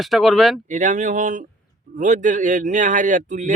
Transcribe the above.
চেষ্টা করবেন। এটা আমি এখন রোদ নিয়ে হারিয়া তুললে।